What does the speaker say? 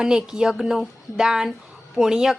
અનેક યજ્ઞો, દાન, પુણ્ય.